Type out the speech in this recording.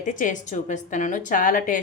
అయితే చేసి చూపిస్తున్నాను. చాలా టేస్ట్.